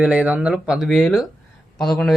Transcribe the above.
500, 10,000, 11.